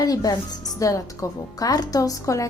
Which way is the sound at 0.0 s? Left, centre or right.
Left.